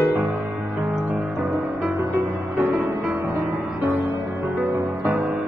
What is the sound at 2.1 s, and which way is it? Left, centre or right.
Music, right.